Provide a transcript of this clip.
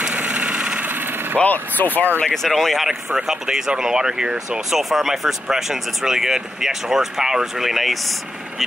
Well, so far, like I said, I only had it for a couple days out on the water here. So far, my first impressions, it's really good. The extra horsepower is really nice. You